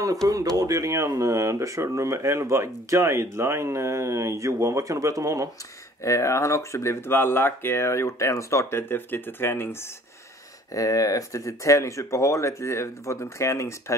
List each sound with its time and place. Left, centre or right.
0.3 s speech: right
6.0 s speech: left
10.7 s speech: left